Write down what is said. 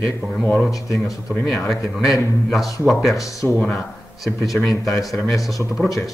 Come Moro ci tengo a sottolineare che non è la sua persona semplicemente a essere messa sotto processo.